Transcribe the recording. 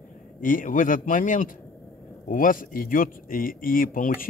И в этот момент у вас идет и получение.